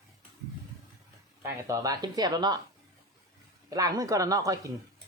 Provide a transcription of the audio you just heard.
ตั้งกันต่อว่ากินแซ่บแล้วเนาะ ไปล้างมือก่อนแล้วเนาะค่อยกิน